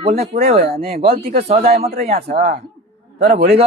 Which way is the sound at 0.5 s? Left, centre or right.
Right.